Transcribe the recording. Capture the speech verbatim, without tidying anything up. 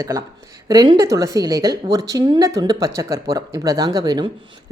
ரெண்டு துளசி இலைகள், ஒரு சின்ன துண்டு பச்சை கற்பூரம், இவ்வளோதாங்க வேணும்.